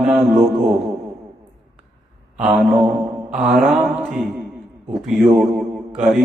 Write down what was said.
લોકો આનો આરામથી ઉપયોગ કરી.